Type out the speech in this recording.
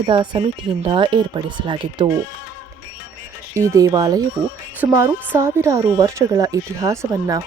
ಸಮಿತಿಯಿಂದ ಏರ್ಪಡಿಸಲಾಗಿತ್ತು. ಈ ದೇವಾಲಯವು ಸುಮಾರು ಸಾವಿರಾರು ವರ್ಷಗಳ ಇತಿಹಾಸವನ್ನು.